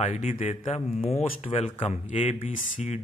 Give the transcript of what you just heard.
ID دے دتا، most welcome ABCD۔